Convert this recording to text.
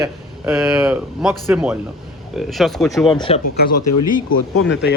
максимально. Зараз хочу вам ще показати олійку. От пам'ятаєте, я